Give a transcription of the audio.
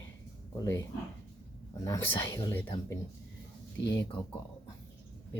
ก็เลย เอาน้ำใส่ก็เลยทำเป็น ที่ให้เขาเกาะ